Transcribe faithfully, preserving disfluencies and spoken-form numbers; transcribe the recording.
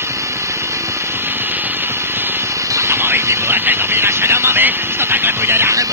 Atomový výbuch zlobí naše domovy, když to takhle půjde dál,